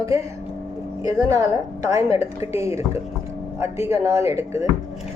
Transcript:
Okay, எதனால் time எடுத்துக்கிட்டே இருக்குது, அதிக நாள் எடுக்குது?